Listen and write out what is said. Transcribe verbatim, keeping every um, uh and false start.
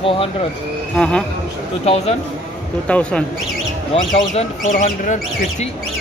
four hundred. Aha. two thousand. two thousand. one thousand four hundred fifty.